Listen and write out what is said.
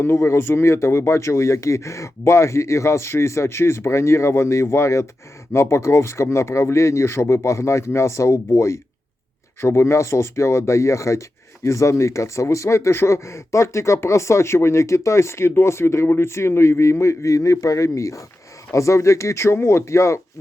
Ну, ви розумієте, ви бачили, які баги і ГАЗ-66 бронированный варят на Покровском направлении, чтобы погнать мясо в бой. Чтобы мясо успело доехать и заныкаться. Ви знаєте, що тактика просачування, китайський досвід революційної війни переміг. А завдяки чому? От я